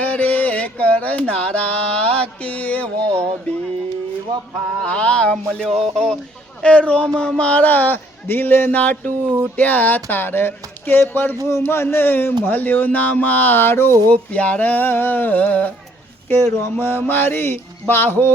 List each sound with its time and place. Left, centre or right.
0.0 s a sound: left
3.5 s music: left
4.8 s speech: centre
5.6 s speech: centre
6.6 s speech: centre
11.4 s speech: left
14.1 s speech: left
16.3 s speech: left